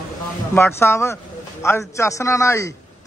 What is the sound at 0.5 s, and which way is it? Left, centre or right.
A man's voice, centre.